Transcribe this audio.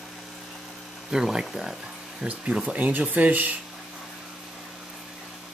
They're like that. Here's beautiful angelfish.